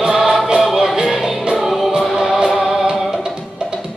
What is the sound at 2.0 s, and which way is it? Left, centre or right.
Music, centre.